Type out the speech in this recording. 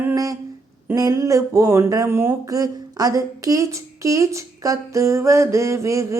நெல்லு போன்ற மூக்கு, அது கீச் கீச் கத்துவது வெகு.